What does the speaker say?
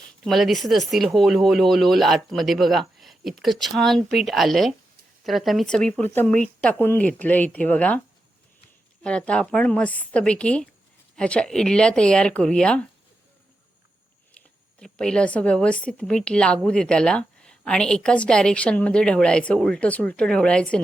तुम्हाला दिसत असतील hole hole hole hole आतमध्ये बघा, इतकं छान पीठ आलं आहे. तर आता मी चवीपुरतं मीठ टाकून घेतलं इथे बघा. तर आता आपण मस्तपैकी ह्याच्या इडल्या तयार करूया. तर पहिलं असं व्यवस्थित मीठ लागू दे त्याला आणि एकाच डायरेक्शनमध्ये ढवळायचं, उलटं सुलटं ढवळायचं.